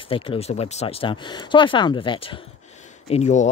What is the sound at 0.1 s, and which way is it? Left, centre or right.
Speech, left.